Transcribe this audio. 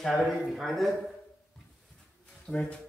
Cavity behind it. To make